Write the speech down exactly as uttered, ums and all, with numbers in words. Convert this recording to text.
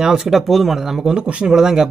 ஞாபகம் வச்சுக்கிட்டா போதுமானது. நமக்கு வந்து கொஸ்டின் இவ்வளோ தான் கேட்பாங்க.